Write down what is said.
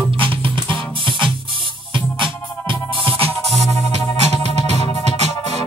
(no speech)